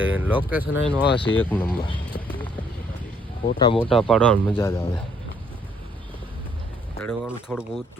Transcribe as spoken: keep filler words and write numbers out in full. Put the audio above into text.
Location એનું આ છે, એક નંબર. ફોટા બોટા પાડવાની મજા જ આવે. ચડવાનું થોડુંક.